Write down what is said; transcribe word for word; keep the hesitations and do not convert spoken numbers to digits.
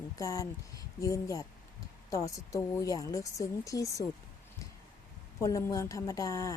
งการยืนหยัด ต่อศัตรูอย่างลึกซึ้งที่สุด พลเมืองธรรมดา